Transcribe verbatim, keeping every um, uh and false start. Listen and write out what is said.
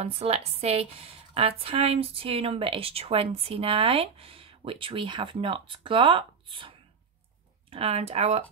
So let's see, our times two number is twenty-nine, which we have not got. And our